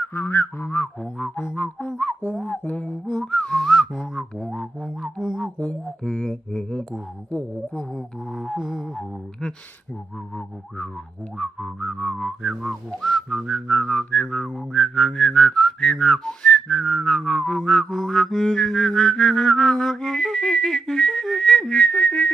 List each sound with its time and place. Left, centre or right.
0.0 s a sound: left
1.5 s a sound: left
3.1 s whistling: centre
3.3 s a sound: centre
3.6 s speech: centre
5.6 s whistling: centre
7.2 s a sound: left
8.5 s music: centre
11.3 s whistling: centre
12.6 s speech: centre
13.5 s whistling: centre
21.9 s whistling: left